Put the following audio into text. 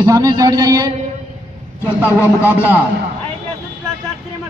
सामने से हट जाइए। चलता हुआ मुकाबला।